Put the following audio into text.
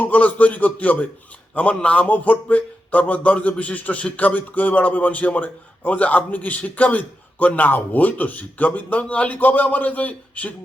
College তৈরি করতে হবে, আমার নামও ফুটবে, তারপর ধর যে বিশিষ্ট শিক্ষাবিদ কয়ে বেড়াবে মানুষ আমারে। আমার যে আপনি কি শিক্ষাবিদ? কয় না, ওই তো শিক্ষাবিদ না নাহলে কবে আমার যে।